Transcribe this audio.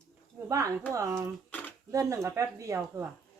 อยู่บ้านคือว่าเดือนหนึ่งกับแป๊บเดียวคือว่า